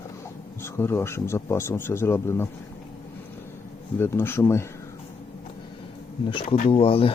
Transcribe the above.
З хорошим запасом все зроблено. Видно, що ми не шкодували.